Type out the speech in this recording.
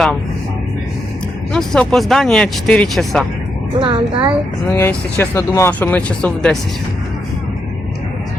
Там. Ну, с опоздания 4 часа. На, дай. Ну, я, если честно, думала, що ми часов в 10.